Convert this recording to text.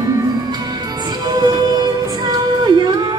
千秋也。